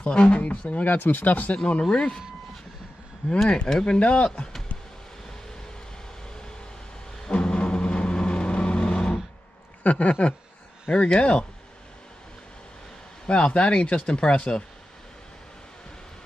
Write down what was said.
Clutch gauge thing. I got some stuff sitting on the roof. All right, opened up. There we go. Wow, if that ain't just impressive.